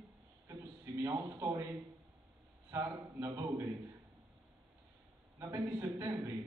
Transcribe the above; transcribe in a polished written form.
като Симеон II, цар на българите. На 5 септември.